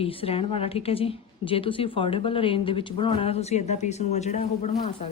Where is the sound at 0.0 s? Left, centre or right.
Centre.